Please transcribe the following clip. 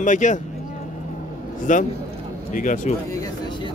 Aka? Sizdan? Egasi yo'q.